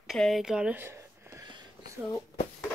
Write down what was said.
Okay, got it. So.